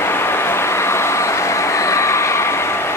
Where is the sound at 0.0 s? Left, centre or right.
Left.